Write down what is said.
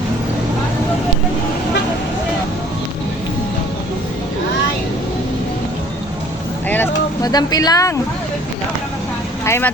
Ayan na. Madam Pilang. Hi, Madam.